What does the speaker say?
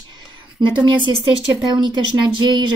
Natomiast jesteście pełni też nadziei, że